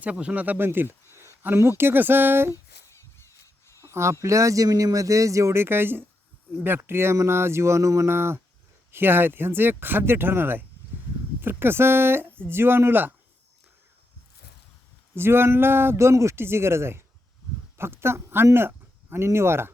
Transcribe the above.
त्यापासून आता बनतील. आणि मुख्य कसं आहे, आपल्या जमिनीमध्ये जेवढे काही बॅक्टेरिया म्हणा, जीवाणू म्हणा, हे आहेत, ह्यांचं एक खाद्य ठरणार आहे. तर कसं आहे, जीवाणूला दोन गोष्टीची गरज आहे, फक्त अन्न आणि निवारा.